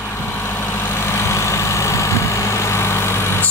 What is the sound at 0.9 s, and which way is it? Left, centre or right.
Vehicle, left.